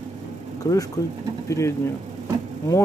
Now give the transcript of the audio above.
Крышку переднюю.